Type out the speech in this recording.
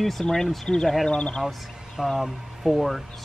Use some random screws I had around the house for